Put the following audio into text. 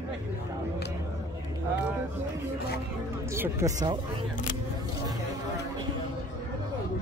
Let's check this out.